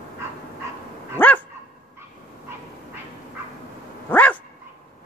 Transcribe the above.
Ruff. Ruff.